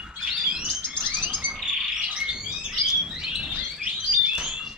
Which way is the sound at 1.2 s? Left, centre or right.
Right.